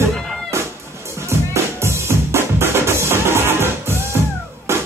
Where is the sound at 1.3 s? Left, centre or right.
Right.